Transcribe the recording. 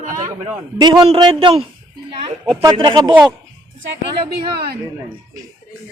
Bihon red dong. Upat ra ka buok. Sa kilo bihon.